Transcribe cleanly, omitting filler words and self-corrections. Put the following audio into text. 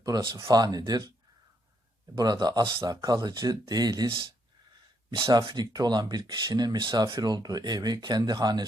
Burası fanidir. Burada asla kalıcı değiliz. Misafirlikte olan bir kişinin misafir olduğu evi kendi hanesi.